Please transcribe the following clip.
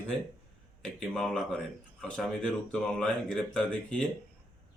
হয়ে একটি মামলা করেন। আসামিদের উক্ত মামলায় গ্রেপ্তার দেখিয়ে।